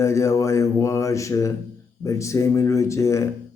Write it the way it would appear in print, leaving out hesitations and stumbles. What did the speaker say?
രാജാവായ യെഹോവാശ് ബെത്സേമിൽ വെച്ച്.